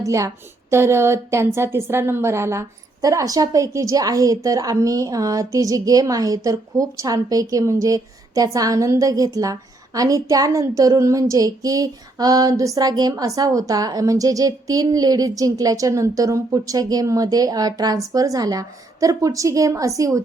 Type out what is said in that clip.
मधल्या, तर त्यांचा तिसरा नंबर आला. तर अशापैकी जे आहे तर आम्ही ती जी गेम आहे तर खूप छानपैकी म्हणजे त्याचा आनंद घेतला. आणि त्यानंतरून म्हणजे की दुसरा गेम असा होता, म्हणजे जे तीन लेडीज जिंकल्याच्या नंतरून पुढच्या गेममध्ये ट्रान्सफर झाल्या. तर पुढची गेम अशी होती.